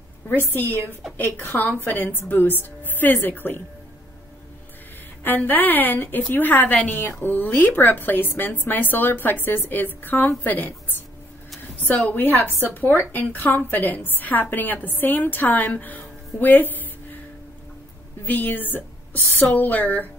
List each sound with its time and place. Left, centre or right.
0.3 s a woman's voice: left
5.2 s a woman's voice: left
18.2 s a woman's voice: left